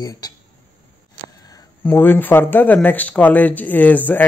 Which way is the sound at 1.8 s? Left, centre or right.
Left.